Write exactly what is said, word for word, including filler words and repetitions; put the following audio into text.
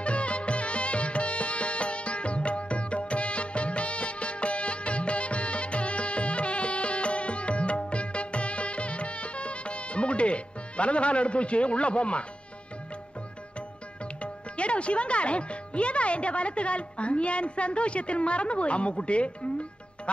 അമ്മുക്കുട്ടി, വലത് കാലം എടുത്തു വെച്ച് ഉള്ള പോമ്മ. എടോ ശിവങ്കാളെ, ഏതാ എന്റെ വലത്തുകാൽ? ഞാൻ സന്തോഷത്തിൽ മറന്നുപോയി. അമ്മുക്കുട്ടി.